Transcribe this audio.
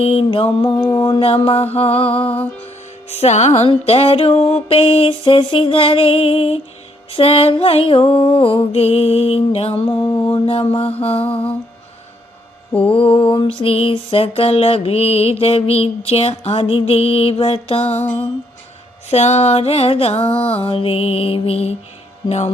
నమో నమః. శాంతరూపే శశిధరే సర్వయోగే నమో నమః. ఓం శ్రీ సకల వేద విద్య అధిదేవత శారదాదేవి.